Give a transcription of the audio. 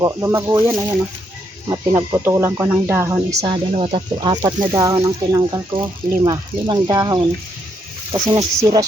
Lumago yan, ayan oh. Mga pinagputulan ko ng dahon. Isa, dalawa, tatlo, apat na dahon ang tinanggal ko. Lima. Limang dahon. Kasi nasisira.